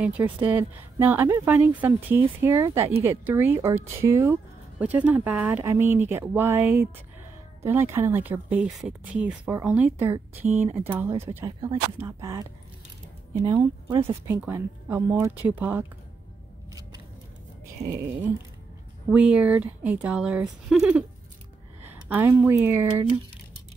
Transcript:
Interested. Now, I've been finding some tees here that you get 3 or 2, which is not bad. I mean, you get white. They're like kind of like your basic tees for only $13, which I feel like is not bad. You know, what is this pink one? Oh, more Tupac. Okay. Weird, $8. I'm weird.